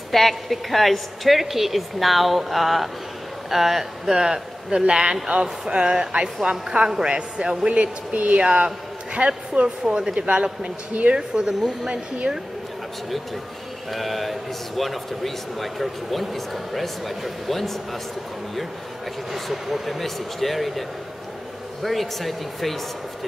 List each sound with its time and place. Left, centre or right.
0.1 s speech: centre
4.1 s speech: right
6.7 s a woman's voice: right
8.1 s speech: right
8.4 s a woman's voice: right
9.8 s speech: right
13.9 s speech: centre
19.3 s speech: centre
21.8 s speech: centre